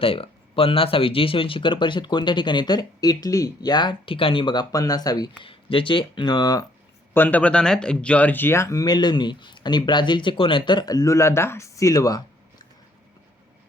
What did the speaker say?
आहे. 50वी G7 शिखर परिषद कोणत्या ठिकाणी? तर इटली या ठिकाणी बघा 50वी, ज्याचे पंतप्रधान आहेत जॉर्जिया मेलोनी आणि ब्राझीलचे कोण आहेत? तर लुला दा सिल्वा.